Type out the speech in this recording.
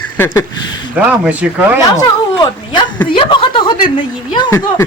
Да, ми чекаємо. Я вже голодний, я багато годин не їв. Я